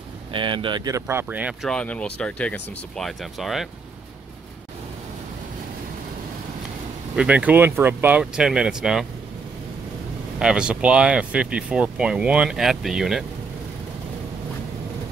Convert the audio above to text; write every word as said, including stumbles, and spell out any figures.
And uh, get a proper amp draw, and then we'll start taking some supply temps, all right? We've been cooling for about ten minutes now. I have a supply of fifty-four point one at the unit.